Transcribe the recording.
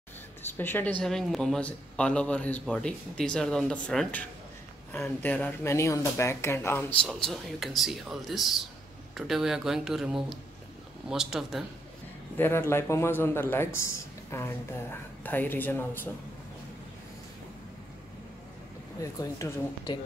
This patient is having lipomas all over his body. These are on the front and there are many on the back and arms also. You can see all this. Today we are going to remove most of them. There are lipomas on the legs and thigh region also. We are going to take.